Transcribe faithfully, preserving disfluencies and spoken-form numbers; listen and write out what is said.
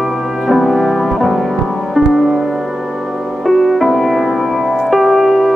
(no speech)